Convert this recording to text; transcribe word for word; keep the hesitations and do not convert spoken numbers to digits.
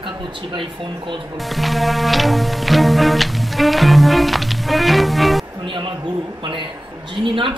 করছি বা এই ফোন কল, উনি আমার গুরু, মানে যিনি না।